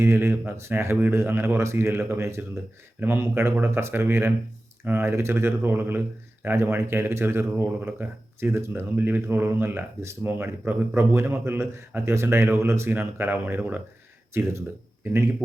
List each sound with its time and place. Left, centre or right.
0.0 s speech: right
14.3 s speech: right